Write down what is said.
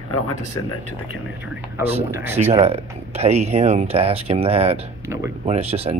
I don't have to send that to the county attorney. I would want to ask. So you got to pay him to ask him that. No, when it's just a